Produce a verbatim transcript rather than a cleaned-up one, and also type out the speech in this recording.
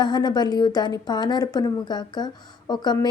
దహనబలియు దాని పానార్పణముగాక ఒక.